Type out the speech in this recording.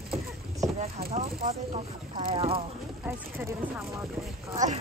집에 가서 뻗을 것 같아요. 아이스크림 사 먹을 거예요.